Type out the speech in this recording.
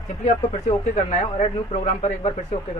Simply आपको फिर से ओके करना है और add new programme पर एक बार फिर से ओके करना।